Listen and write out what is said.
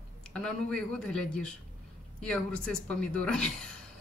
А на Новый год, глядишь, и огурцы с помидорами.